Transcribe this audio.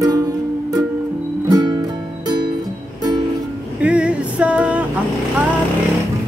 Isa ang ating.